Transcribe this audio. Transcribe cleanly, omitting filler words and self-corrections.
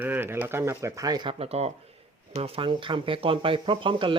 เดี๋ยวเราก็มาเปิดไพ่ครับ แล้วก็ มาฟังคำพยากรณ์ไปพร้อมๆกันเลย